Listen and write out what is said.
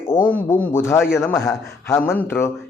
ओम बुम बुधाय नमः हा मंत्र.